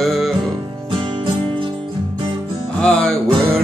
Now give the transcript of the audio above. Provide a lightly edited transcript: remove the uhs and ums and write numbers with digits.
I will.